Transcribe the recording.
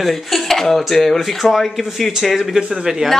Really? Yeah. Oh dear. Well, if you cry, give a few tears, it'll be good for the video.